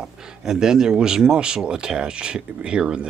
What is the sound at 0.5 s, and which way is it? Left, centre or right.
Speech, centre.